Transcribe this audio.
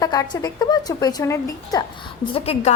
কাটছে দেখতে পাচ্ছ পেছনের দিকটা, যেটাকে।